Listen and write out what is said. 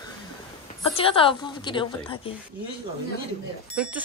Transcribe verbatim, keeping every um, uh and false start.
같이 가자, 부부끼리 오붓하게. 맥주.